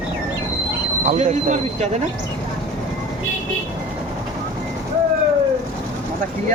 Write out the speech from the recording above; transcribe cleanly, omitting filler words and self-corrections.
ভালো দেখতে। মাথা ক্লিয়ার।